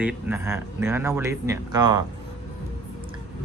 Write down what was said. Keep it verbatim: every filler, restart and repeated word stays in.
ฤทธิ์นะฮะเนื้อนวริศเนี่ยก็